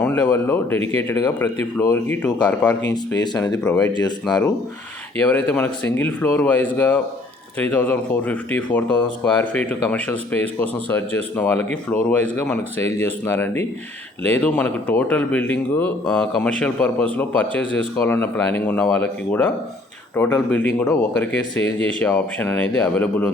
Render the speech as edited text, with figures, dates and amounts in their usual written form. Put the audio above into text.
లెవెల్లో డెడికేటెడ్గా ప్రతి ఫ్లోర్కి two car parking space అనేది ప్రొవైడ్ చేస్తున్నారు. ఎవరైతే మనకు సింగిల్ ఫ్లోర్ వైజ్గా 3450, 4000 square feet commercial space కోసం సర్చ్ చేస్తున్న వాళ్ళకి ఫ్లోర్ వైజ్గా మనకు సేల్ చేస్తున్నారండి. లేదు, మనకు total building commercial పర్పస్లో పర్చేస్ చేసుకోవాలన్న ప్లానింగ్ ఉన్న వాళ్ళకి కూడా టోటల్ బిల్డింగ్ కూడా ఒకరికే సేల్ చేసే ఆప్షన్ అనేది అవైలబుల్.